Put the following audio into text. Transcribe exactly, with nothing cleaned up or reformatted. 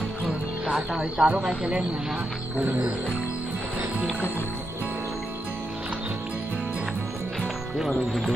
आता हय चारो काय केल्यान ना.